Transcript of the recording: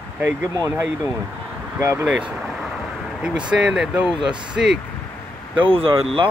Hey, good morning. How you doing? God bless you. He was saying that those are sick, those are lost.